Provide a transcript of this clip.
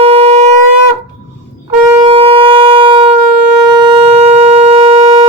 (no speech)